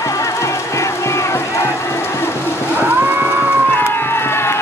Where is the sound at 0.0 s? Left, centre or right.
Left.